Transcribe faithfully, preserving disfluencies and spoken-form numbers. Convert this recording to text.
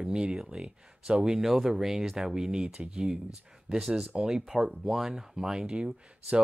Immediately. So we know the range that we need to use. This is only part one, mind you. So